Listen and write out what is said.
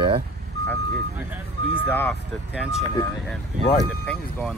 Yeah. It eased off the tension and the pain's going.